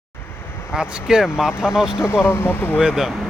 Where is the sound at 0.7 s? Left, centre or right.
Centre.